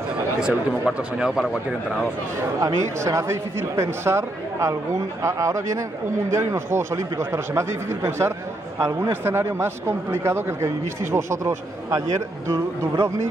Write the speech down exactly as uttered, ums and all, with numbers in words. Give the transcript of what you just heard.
Es el último cuarto soñado para cualquier entrenador. A mí se me hace difícil pensar algún... Ahora vienen un Mundial y unos Juegos Olímpicos, pero se me hace difícil pensar algún escenario más complicado que el que vivisteis vosotros ayer, Dubrovnik.